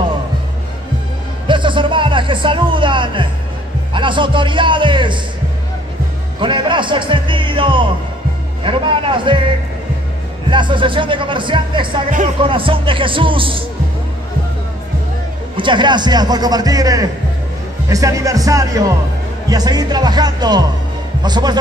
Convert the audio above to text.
De estas hermanas que saludan a las autoridades con el brazo extendido, hermanas de la Asociación de Comerciantes Sagrado Corazón de Jesús. Muchas gracias por compartir este aniversario y a seguir trabajando. Por supuesto.